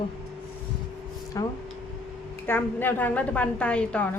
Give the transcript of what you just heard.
เอา ตามแนวทางรัฐบาลไทยต่อนะ